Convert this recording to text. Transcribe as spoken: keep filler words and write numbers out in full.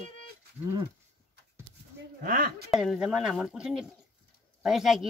हाँ। जमाना हमारे कुछ नहीं पैसा की।